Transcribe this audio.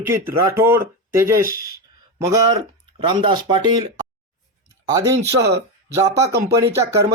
उचित राठोड, तेजेश मगर, रामदास पाटील आदींसह जापा कंपनीच्या.